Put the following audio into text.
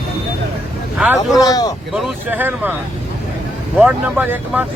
આજ રોજ ભરૂચ શહેરમાં વોર્ડ નંબર 1માંથી.